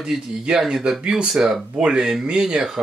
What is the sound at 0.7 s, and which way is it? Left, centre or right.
Speech, centre.